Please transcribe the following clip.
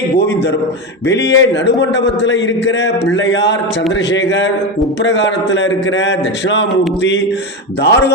கோவிந்தரும், வெளியே நடுமண்டபத்தில் இருக்கிற பிள்ளையார் சந்திரசேகர், உட்பிரகாரத்தில் இருக்கிற தட்சிணாமூர்த்தி, தாருகா.